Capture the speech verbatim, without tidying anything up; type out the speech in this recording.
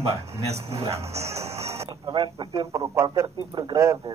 Nesse programa. Certamente, sempre qualquer tipo de greve.